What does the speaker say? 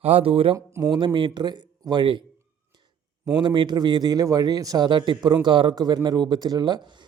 ആ ദൂരം 3 മീറ്റർ വഴി, 3 മീറ്റർ വീതിയിൽ വഴി സാധാ ടിപ്പറും കാറൊക്കെ വരുന്ന രൂപത്തിലുള്ള.